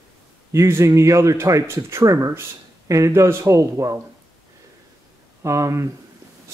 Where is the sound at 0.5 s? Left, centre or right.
Right.